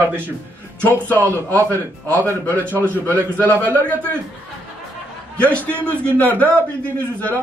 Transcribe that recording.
Kardeşim. Çok sağ olun. Aferin. Aferin. Böyle çalışın. Böyle güzel haberler getirin. Geçtiğimiz günlerde bildiğiniz üzere.